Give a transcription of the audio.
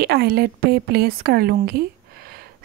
Eyelid पे place कर लूँगी।